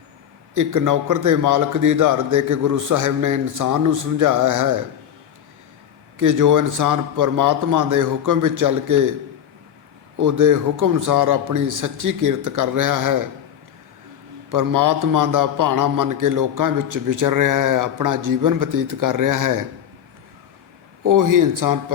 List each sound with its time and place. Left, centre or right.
0.5 s a man's voice: right
6.1 s a man's voice: right
10.2 s a man's voice: right
14.5 s a man's voice: right
21.0 s a man's voice: right